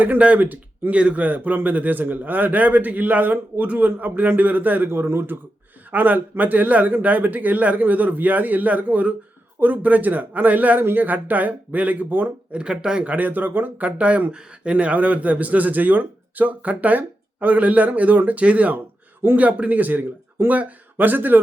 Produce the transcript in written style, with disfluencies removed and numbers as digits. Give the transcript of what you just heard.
Diabetic இங்கே இருக்கிற புலம்பெயர்ந்த தேசங்கள். அதாவது டயபெட்டிக் இல்லாதவன் ஒருவன் அப்படி ரெண்டு பேர் தான் இருக்கும் ஒரு 100க்கு. ஆனால் மற்ற எல்லாருக்கும் டயபெட்டிக், எல்லாருக்கும் ஏதோ ஒரு வியாதி, எல்லாருக்கும் ஒரு ஒரு பிரச்சனை. ஆனால் எல்லாரும் இங்கே கட்டாயம் வேலைக்கு போகணும், கட்டாயம் கடையை திறக்கணும், கட்டாயம் என்ன அவரவர் பிஸ்னஸை செய்யணும். ஸோ கட்டாயம் அவர்கள் எல்லாரும் ஏதோ ஒன்று செய்தே ஆகணும். உங்கள் அப்படி நீங்கள் செய்கிறீங்களா? உங்கள் வருஷத்தில்.